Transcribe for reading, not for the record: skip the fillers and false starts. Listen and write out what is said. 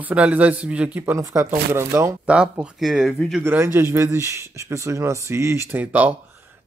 Vou finalizar esse vídeo aqui para não ficar tão grandão, tá? Porque vídeo grande às vezes as pessoas não assistem e tal.